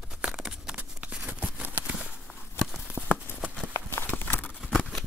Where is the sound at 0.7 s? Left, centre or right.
Right.